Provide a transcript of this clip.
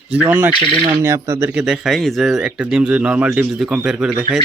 যদি অন্য একটা ডিম আমি আপনাদেরকে দেখাই, যে একটা ডিম যদি নর্মাল ডিম যদি কম্পেয়ার করে দেখাই,